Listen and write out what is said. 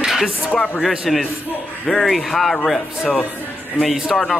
This squat progression is very high rep. So, I mean, you're starting off